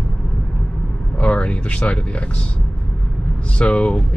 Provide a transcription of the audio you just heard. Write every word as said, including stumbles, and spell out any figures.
are on either side of the X. So.